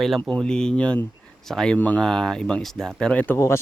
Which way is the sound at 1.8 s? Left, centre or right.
Centre.